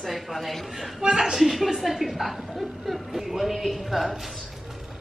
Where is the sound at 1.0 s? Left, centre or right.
Right.